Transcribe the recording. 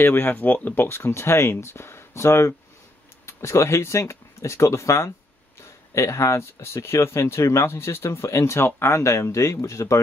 Here we have what the box contains. So it's got a heatsink, it's got the fan, it has a SecureFin 2 mounting system for Intel and AMD, which is a bonus.